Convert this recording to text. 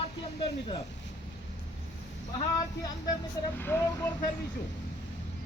બહારથી અંદરની તરફ, બહારથી અંદરની તરફ ગોળ ગોળ ફેરવીશું.